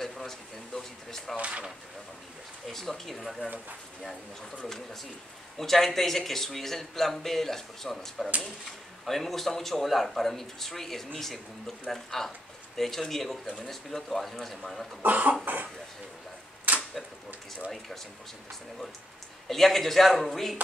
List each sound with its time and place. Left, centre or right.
0.0 s speech: centre
1.3 s speech: right
2.7 s speech: centre
4.6 s speech: centre
15.0 s speech: right
19.4 s speech: centre